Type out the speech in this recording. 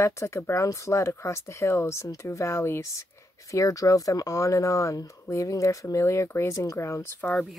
Swept like a brown flood across the hills and through valleys. Fear drove them on and on, leaving their familiar grazing grounds far behind.